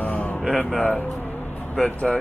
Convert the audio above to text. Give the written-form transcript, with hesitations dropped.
And but.